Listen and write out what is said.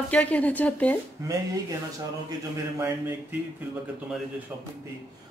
आप क्या कहना चाहते हैं? मैं यही कहना चाह रहा हूँ कि जो मेरे माइंड में एक थी फिर वक्त तुम्हारी जो शॉपिंग थी।